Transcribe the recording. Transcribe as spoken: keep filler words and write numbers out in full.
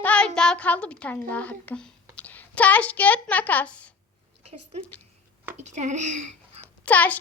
Daha, daha kaldı bir tane daha hakkın. Taş, kağıt, makas. Kestim. İki tane. Taş,